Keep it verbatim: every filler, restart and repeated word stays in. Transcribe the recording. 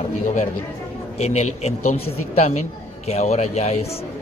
Partido Verde, en el entonces dictamen, que ahora ya es.